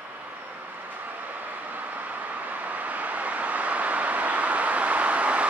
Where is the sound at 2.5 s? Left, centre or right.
Right.